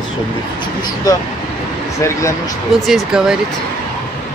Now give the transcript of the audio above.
Sömürüsü. Çünkü şurada sergilenmiş bu. Вот здесь, говорит.